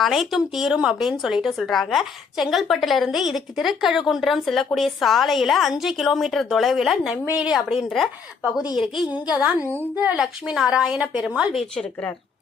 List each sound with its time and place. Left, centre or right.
0.0 s speech: centre
7.3 s a woman's voice: centre
7.5 s a woman's voice: centre